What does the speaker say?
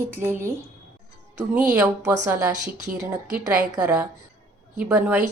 घेतलेली. तुम्ही या उपवासाला अशी खीर नक्की ट्राय करा. ही बनवायची.